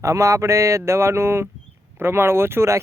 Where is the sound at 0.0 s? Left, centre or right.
Right.